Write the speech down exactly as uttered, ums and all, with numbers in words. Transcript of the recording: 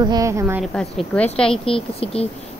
है हमारे पास रिक्वेस्ट आई थी किसी की।